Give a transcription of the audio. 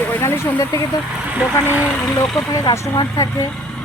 ওই নাহলে সন্ধ্যের থেকে তো দোকানে লোকও থাকে, কাস্টমার থাকে।